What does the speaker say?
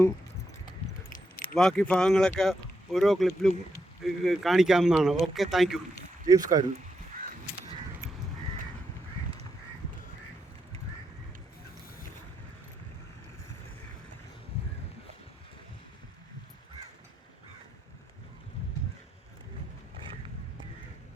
ബാക്കി ഭാഗങ്ങളൊക്കെ ഓരോ ക്ലിപ്പിലും കാണിക്കാവുന്നതാണ്. Okay, thank you. James Karoor.